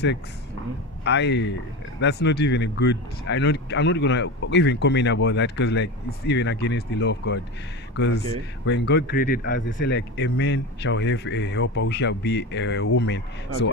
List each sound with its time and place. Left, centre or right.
1.0 s speech: left